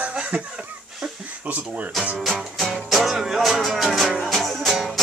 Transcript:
Those are the words. Those are the only words.